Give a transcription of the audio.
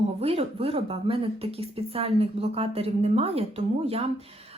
Вироба. В мене таких спеціальних блокаторів немає, тому я